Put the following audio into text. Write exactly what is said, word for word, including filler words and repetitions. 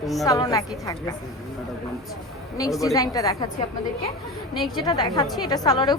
সালোয়ার একই থাকবে। নেক্সট ডিজাইনটা দেখাচ্ছি আপনাদেরকে। নেক্সট যেটা দেখাচ্ছি, এটা সালোয়ারেও।